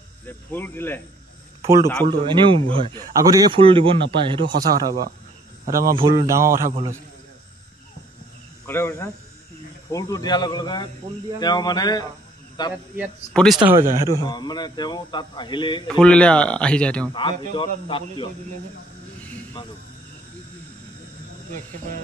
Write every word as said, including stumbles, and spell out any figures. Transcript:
যে ফুল দিলে। ফুলটো ফুলটো এনেও হয়, আগতীয়াকৈ ফুল দিব নাপায়, সেইটো সঁচা কথা বাৰু। এটা আমাৰ ভুল, ডাঙৰ কথা ভুল হৈছে। কথা কৈছে, ফুলটো দিয়াৰ লগে লগে তেওঁ মানে তাত প্ৰতিষ্ঠা হৈ যায়, সেইটো হয়। অ, মানে তেওঁ তাত আহিলেই ফুল দিলে আহি যায় তেওঁ। তাৰ ভিতৰত তাত কিয় মানুহ।